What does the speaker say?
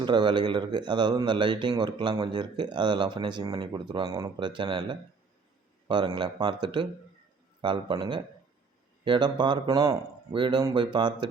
சில்லற வேலைகள் இருக்குது. அதாவது இந்த லைட்டிங் ஒர்க்லாம் கொஞ்சம் இருக்குது. அதெல்லாம் ஃபினிஷிங் பண்ணி கொடுத்துருவாங்க, ஒன்றும் பிரச்சனை இல்லை. பாருங்களேன், பார்த்துட்டு கால் பண்ணுங்கள். இடம் பார்க்கணும், வீடும் போய் பார்த்துட்டு.